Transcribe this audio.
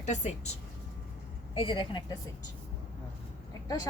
একটা সেট, এই যে দেখেন একটা সেট, একটা।